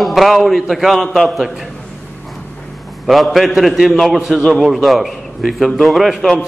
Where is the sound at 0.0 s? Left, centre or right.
Centre.